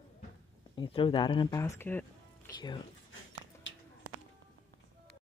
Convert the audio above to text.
You throw that in a basket. Cute.